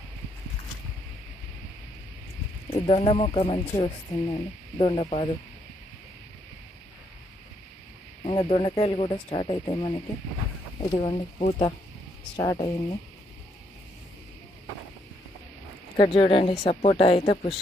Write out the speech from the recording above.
ఈ దొండ మొక్క మంచిగా వస్తుందండి, దొండపాదు. ఇంకా దొండకాయలు కూడా స్టార్ట్ అవుతాయి మనకి. ఇదిగోండి పూత స్టార్ట్ అయింది. ఇక్కడ చూడండి సపోటా అయితే.